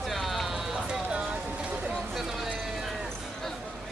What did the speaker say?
お疲れ様です。